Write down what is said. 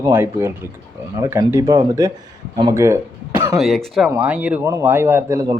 வாய்ப்புகள் இருக்குது. அதனால் கண்டிப்பாக வந்துட்டு நமக்கு எக்ஸ்ட்ரா வாங்கியிருக்கணும் வாய் வார்த்தையில்.